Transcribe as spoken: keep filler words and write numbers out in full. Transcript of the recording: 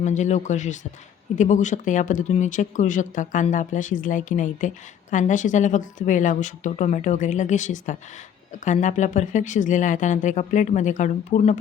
म्हणजे लवकर शिजतात. इथे बघू शकता, या पद्धतीने तुम्ही चेक करू शकता कांदा आपला शिजला आहे की नाही. इथे कांदा शिजायला फक्त वेळ लागू शकतो, टोमॅटो वगैरे लगेच शिजतात. कांदा आपला परफेक्ट शिजलेला आहे. त्यानंतर एका प्लेटमध्ये काढून पूर्ण.